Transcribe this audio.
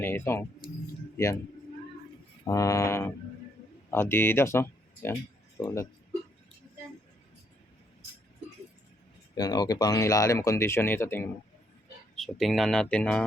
Ito. Yan. Adidas, no? Yan. Tulad. Yan, okay pa ang ilalim. Condition nito, tingnan mo. So, tingnan natin na.